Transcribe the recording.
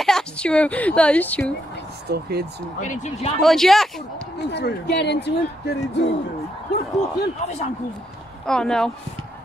That's true. That is true. Stuck into him. Get into him, Jack. Well, Jack. Get into him. Get into him. Put a foot in. Have his ankles. Oh no.